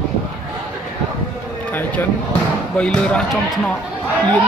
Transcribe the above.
កែចិនបីលើរ៉ាចំថ្នាក់លៀង។